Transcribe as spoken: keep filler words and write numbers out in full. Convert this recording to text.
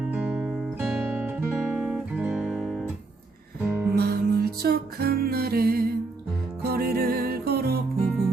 마음 울적한 날엔 거리를 걸어보고.